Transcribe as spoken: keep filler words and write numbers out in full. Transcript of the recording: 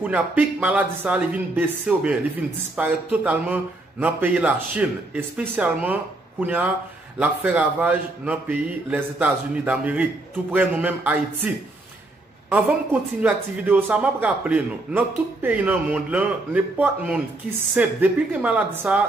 Kounya pik maladi sa li vin bese oubyen li vin disparèt totalman nan peyi Lachin, espesyalman kounya l ap fè ravaj nan peyi Lèzetazini Damerik, tou prè nou menm Ayiti. Anvan m kontinye ak ti videyo sa, m ap raple nou, nan tout peyi nan mond lan, nenpòt moun ki senp, depi l gen maladi sa.